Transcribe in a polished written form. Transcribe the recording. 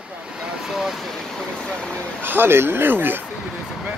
Hallelujah.